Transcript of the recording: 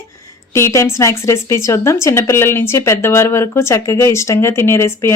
Tea time snacks recipe చూద్దాం. చిన్నపిల్లల నుంచి పెద్దవారి వరకు చక్కగా ఇష్టంగా తినే రెసిపీ.